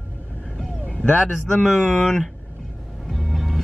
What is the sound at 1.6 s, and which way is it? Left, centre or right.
Speech, centre.